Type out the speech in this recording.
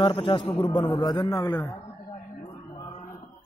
450 पे ग्रुप 1 बुलवा देना अगले में।